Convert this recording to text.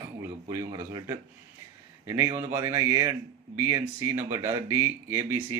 உங்களுக்கு புரியுங்கிற சொல்லிட்டு, இன்றைக்கி வந்து பார்த்தீங்கன்னா A and B and C number, அதாவது டி ஏபிசி.